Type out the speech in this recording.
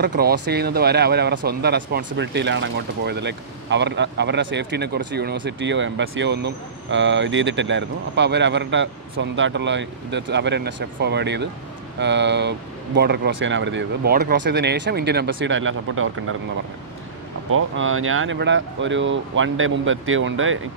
Cross ചെയ്യുന്നത് വരെ അവരവരുടെ സ്വന്തം റെസ്പോൺസിബിലിറ്റിയിലാണ് അങ്ങോട്ട് പോയത്. ലൈക്ക് അവരുടെ സേഫ്റ്റീനെ കുറിച്ച് യൂണിവേഴ്സിറ്റിയോ എംബസിയോ ഒന്നും ഇത് ചെയ്തിട്ടില്ലായിരുന്നു. അപ്പോൾ അവരവരുടെ സ്വന്തമായിട്ടുള്ള ഇത് അവർ തന്നെ സ്റ്റെപ്പ് ഫോർവേഡ് ചെയ്ത് ബോർഡർ ക്രോസ് ചെയ്യാൻ അവർ ചെയ്തത്. ബോർഡർ ക്രോസ് ചെയ്തതിന് ശേഷം ഇന്ത്യൻ എംബസിയുടെ എല്ലാ സപ്പോർട്ടും അവർക്കുണ്ടായിരുന്നു പറഞ്ഞു. അപ്പോൾ ഞാനിവിടെ ഒരു വൺ ഡേ മുമ്പ് എത്തിയതുകൊണ്ട്.